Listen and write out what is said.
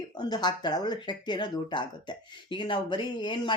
ಒಂದು ಹಾಕ್ತಾಳೆ, ಅವಳ ಶಕ್ತಿ ಅನ್ನೋದು ಊಟ ಆಗುತ್ತೆ. ಈಗ ನಾವು ಬರೀ ಏನು.